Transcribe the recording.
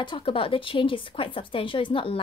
I talk about the change is quite substantial. It's not